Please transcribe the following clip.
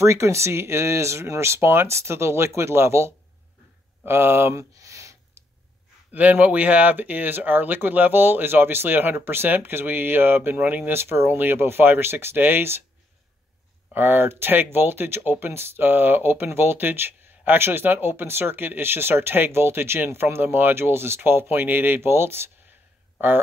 Frequency is in response to the liquid level. Then what we have is our liquid level is obviously at 100% because we've been running this for only about 5 or 6 days. Our tag voltage, open voltage. Actually, it's not open circuit. It's just our tag voltage in from the modules is 12.88 volts. Our